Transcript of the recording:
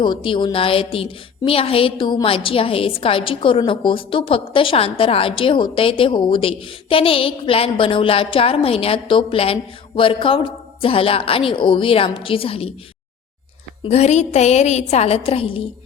होती उन्हाळ्यातील. मी आहे, तू माझी आहेस, काळजी करू नकोस. तू फक्त शांत राहा, जे होतंय ते होऊ दे. त्याने एक प्लॅन बनवला. 4 महिन्यात तो प्लॅन वर्कआउट झाला आणि ओवी रामची झाली. घरी तयारी चालत राहिली.